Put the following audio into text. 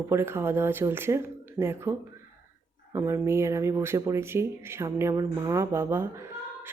উপরে খাওয়া দাওয়া চলছে। দেখো আমার মেয়ে আর আমি বসে পড়েছি, সামনে আমার মা বাবা।